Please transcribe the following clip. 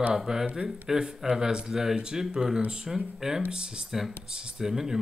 Bərabərdir F əvəzləyici bölünsün M sistemin.